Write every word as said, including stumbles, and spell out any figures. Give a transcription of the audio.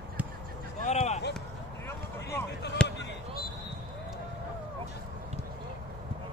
Здорово.